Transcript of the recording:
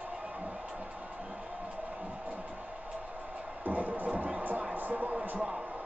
There's a big time Samoan drop.